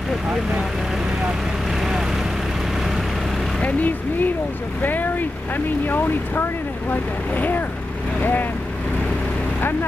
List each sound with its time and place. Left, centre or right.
1.8 s vehicle: centre
3.6 s speech: left